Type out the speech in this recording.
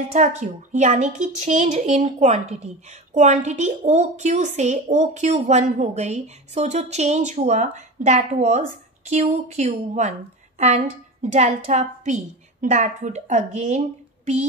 Delta Q यानी कि change in quantity, quantity OQ से OQ1 हो गई, सो जो चेंज हुआ that was QQ1, and delta P that would again P।